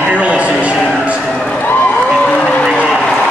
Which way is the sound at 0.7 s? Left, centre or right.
Centre.